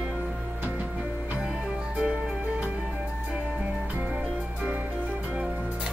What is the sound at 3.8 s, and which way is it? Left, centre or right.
Music, right.